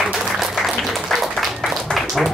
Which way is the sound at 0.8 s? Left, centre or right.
Centre.